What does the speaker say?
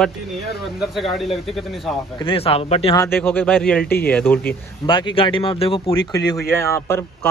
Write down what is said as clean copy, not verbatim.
नहीं है, और अंदर से गाड़ी लगती है कितनी साफ है, कितनी साफ है। बट यहाँ देखोगे भाई रियलिटी ये है धूल की। बाकी गाड़ी में आप देखो पूरी खुली हुई है, यहाँ पर।